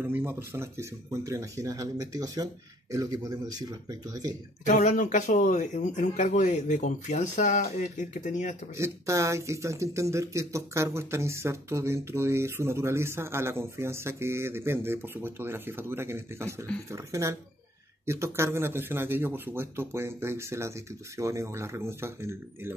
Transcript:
Lo mismo a personas que se encuentren ajenas a la investigación, es lo que podemos decir respecto de aquella. Estamos hablando de un caso, en un cargo de confianza que tenía esta persona. Hay que entender que estos cargos están insertos dentro de su naturaleza a la confianza que depende, por supuesto, de la jefatura, que en este caso es la fiscal regional. Y estos cargos, en atención a aquello, por supuesto, pueden pedirse las destituciones o las renuncias en la